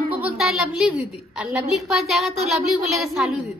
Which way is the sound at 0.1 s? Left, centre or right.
Centre.